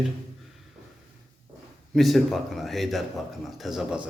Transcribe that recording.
Misir Parkına, Heydər Parkına, Təzə Bazara.